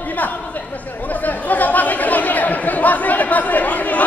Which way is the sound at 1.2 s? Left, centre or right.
Left.